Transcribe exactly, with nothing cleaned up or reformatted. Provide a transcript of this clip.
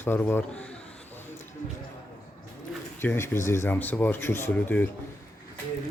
Var. Geniş bir zirzəmisi var, kürsülüdür.